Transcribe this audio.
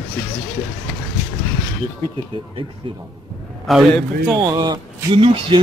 C'est Xiphias. Les frites étaient excellentes. Ah oui. Et pourtant, de nous qui